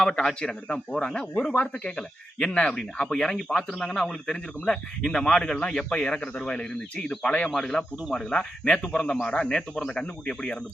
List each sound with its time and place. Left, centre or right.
0.1 s speech: centre
0.3 s speech: centre
7.5 s speech: centre